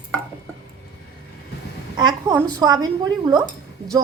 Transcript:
এখন সয়াবিন বড়িগুলো জল।